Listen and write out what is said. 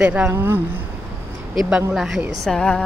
Tirang ibang lahi sa.